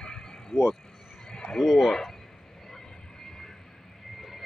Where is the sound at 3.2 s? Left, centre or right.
Centre.